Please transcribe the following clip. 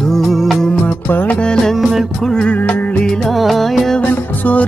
ധൂമപടലങ്ങൾക്കുള്ളിലായവൻ.